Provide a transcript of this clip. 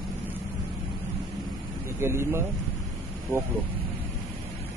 35 20.